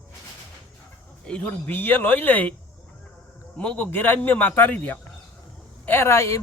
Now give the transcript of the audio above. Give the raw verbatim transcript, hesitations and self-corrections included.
এইখন বিয়ে লইলে মগো গ্রাম্য মাতারি দিয়া এরা।